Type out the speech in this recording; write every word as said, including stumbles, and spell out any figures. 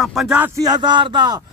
पचासी हजार दा।